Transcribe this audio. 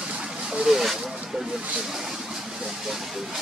Overall, I want to.